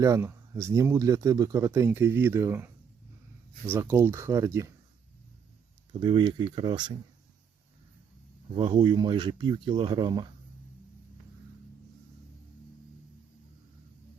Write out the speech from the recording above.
Гляну, зніму для тебе коротеньке відео за Cold Hardy. Подиви, який красень. Вагою майже пів кілограма.